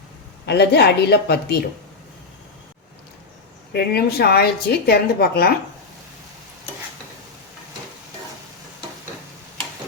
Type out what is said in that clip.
அல்லது அடியில் பத்திரும். 2 நிமிஷம் ஆயிடுச்சு, திறந்து பார்க்கலாம்.